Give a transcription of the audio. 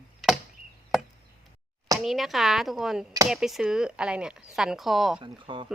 อันนี้นะคะ ทุกคนเกไปซื้ออะไรเนี่ย สันคอ สันคอ